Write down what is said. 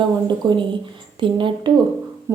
వండుకొని తిన్నట్టు.